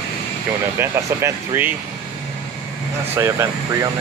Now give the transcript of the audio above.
Doing an event. That's event 3. Say event 3 on there.